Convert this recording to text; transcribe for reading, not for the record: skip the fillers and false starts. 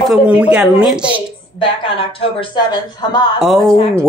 For when we got lynched? Back on October 7th, Hamas. Oh,